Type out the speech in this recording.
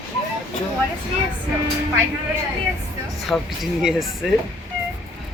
ORS নিয়ে এসছো, পায়খানা ওষুধ নিয়ে এসছো, সব কিছু নিয়ে এসছে।